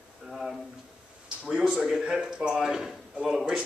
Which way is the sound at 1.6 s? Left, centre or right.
Centre.